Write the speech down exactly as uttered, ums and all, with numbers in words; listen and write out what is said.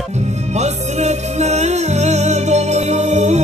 Hasretle doluyum.